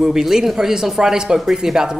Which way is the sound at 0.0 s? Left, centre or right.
Centre.